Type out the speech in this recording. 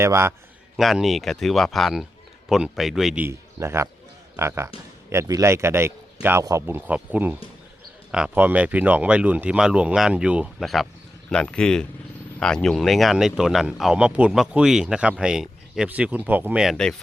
ว่างานนี้ก็ถือว่าผ่านพ้นไปด้วยดีนะครับ ก็แอดวิไลก็ได้กล่าวขอบบุญขอบคุณ พ่อแม่พี่น้องวัยรุ่นที่มาร่วมงานอยู่นะครับ นั่นคือ ยุ่งในงานในตัวนั้นเอามาพูดมาคุยนะครับ ให้ FC คุณพ่อคุณแม่ได้